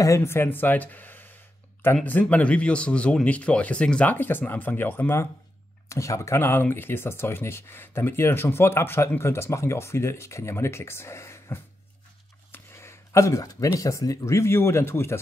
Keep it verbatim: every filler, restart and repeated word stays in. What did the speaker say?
Superheldenfans seid, dann sind meine Reviews sowieso nicht für euch. Deswegen sage ich das am Anfang ja auch immer. Ich habe keine Ahnung, ich lese das Zeug nicht, damit ihr dann schon sofort abschalten könnt. Das machen ja auch viele, ich kenne ja meine Klicks. Also wie gesagt, wenn ich das reviewe, dann tue ich das.